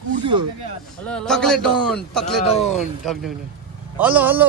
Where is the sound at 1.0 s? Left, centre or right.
Centre.